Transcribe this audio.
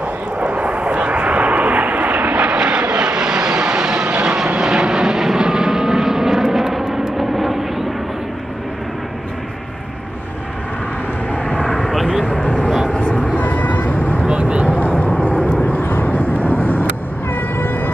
Var det hyggelig? Ja. Det var gøy.